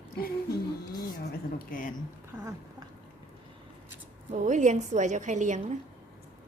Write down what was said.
นี่มันเป็นสโลแกน โอ้ยเลี้ยงสวยเจ้าใครเลี้ยงนะ